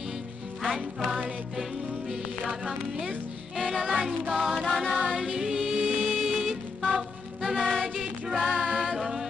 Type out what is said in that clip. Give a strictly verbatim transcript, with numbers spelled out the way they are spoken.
And frolicked in the autumn mist in a land called Honolulu. Puff the magic dragon.